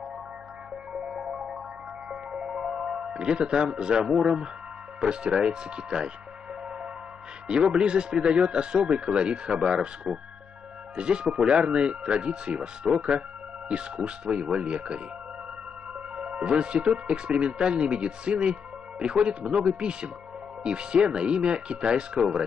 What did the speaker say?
Где-то там, за Амуром, простирается Китай. Его близость придает особый колорит Хабаровску. Здесь популярны традиции Востока, искусство его лекарей. В Институт экспериментальной медицины приходит много писем, и все на имя китайского врача.